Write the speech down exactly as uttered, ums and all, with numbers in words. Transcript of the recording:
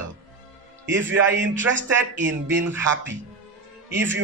If you are interested in being happy, if you